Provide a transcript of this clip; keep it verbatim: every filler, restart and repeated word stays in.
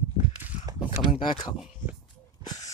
I'm coming back home.